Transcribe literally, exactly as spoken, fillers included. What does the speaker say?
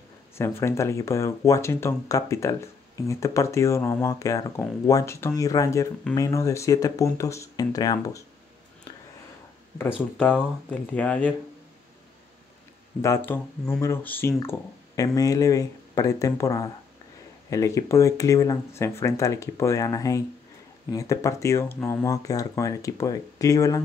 Se enfrenta al equipo de Washington Capitals. En este partido nos vamos a quedar con Washington y Rangers menos de siete puntos entre ambos. Resultados del día de ayer. Dato número cinco. M L B pretemporada. El equipo de Cleveland se enfrenta al equipo de Anaheim. En este partido nos vamos a quedar con el equipo de Cleveland.